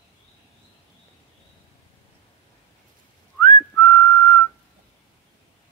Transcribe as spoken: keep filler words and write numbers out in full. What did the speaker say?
(no speech)